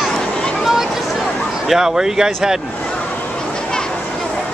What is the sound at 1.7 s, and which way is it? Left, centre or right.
Speech, centre.